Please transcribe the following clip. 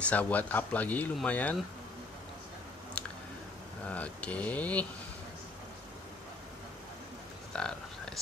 Bisa buat up lagi lumayan. Oke. Bentar, saya